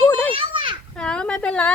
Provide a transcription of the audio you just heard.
พูดได้ ไม่เป็นไร